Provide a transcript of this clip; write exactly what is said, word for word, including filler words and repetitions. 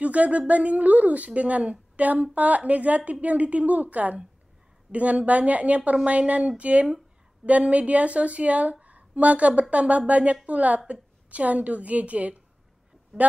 Juga berbanding lurus dengan dampak negatif yang ditimbulkan. Dengan banyaknya permainan game dan media sosial, maka bertambah banyak pula pecandu gadget.